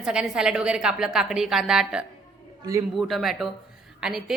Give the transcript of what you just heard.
सगळ्यांनी सॅलड वगैरे कापलं, काकडी, कांदा, लिंबू, टोमॅटो आणि ते.